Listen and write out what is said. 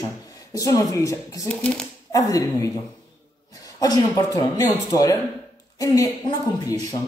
E sono felice che sei qui a vedere il mio video. Oggi non porterò né un tutorial e né una compilation.